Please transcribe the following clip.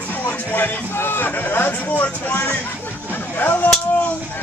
420. That's 420. Hello.